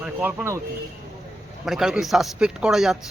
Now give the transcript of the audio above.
মানে কল্পনা অতীত। মানে কাউকে সাসপেক্ট করা যাচ্ছে?